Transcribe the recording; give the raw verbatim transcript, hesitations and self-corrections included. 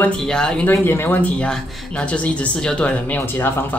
问题啊，云端硬碟没问题啊，那就是一直试就对了，没有其他方法。